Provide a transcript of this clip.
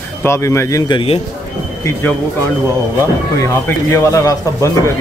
तो आप इमेजिन करिए कि जब वो कांड हुआ होगा तो यहाँ पे ये वाला रास्ता बंद कर।